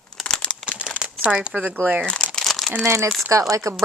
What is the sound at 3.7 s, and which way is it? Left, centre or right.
Speech, right.